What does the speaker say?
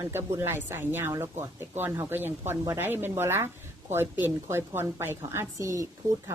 มันก็บุญหลายสายยาวแล้วก็แต่ก่อนเขาก็ยังผ่อนบ่ได้แม่นบ่ละคอยเป็นคอยผ่อนไปเขาอาจสิพูดคำ